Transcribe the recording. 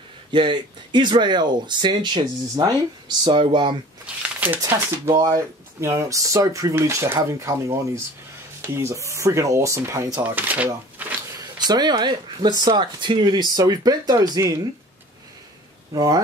Yeah, Israel Sanchez is his name. So, fantastic guy. You know, I'm so privileged to have him coming on. He's a freaking awesome painter, I can tell you. So anyway, let's continue with this. So we've bent those in, right?